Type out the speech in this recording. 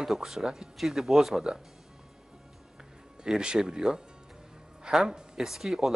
Dokusuna hiç cildi bozmadan erişebiliyor. Hem eski olan